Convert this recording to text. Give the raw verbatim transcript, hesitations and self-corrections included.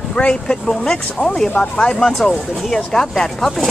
Gray pit bull mix, only about five months old, and he has got that puppy.